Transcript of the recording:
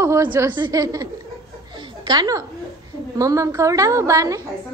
હોજો છે. કાનો મમ્મમ ખવડાવો બાને.